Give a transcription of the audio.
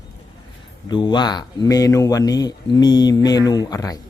ดูว่าเมนูวันนี้มีเมนูอะไร